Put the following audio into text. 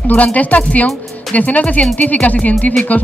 Durante esta acción, decenas de científicas y científicos.